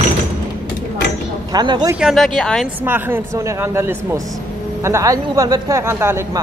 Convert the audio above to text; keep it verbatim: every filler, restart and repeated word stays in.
Kann er ruhig an der G eins machen, so eine Randalismus. An der alten U-Bahn wird kein Randale gemacht.